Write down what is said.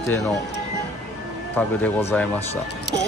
定のタグでございました。